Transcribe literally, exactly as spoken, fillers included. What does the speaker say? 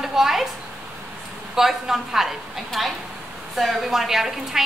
Underwired, both non-padded, okay? So we want to be able to contain